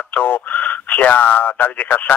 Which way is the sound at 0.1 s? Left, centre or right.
Left.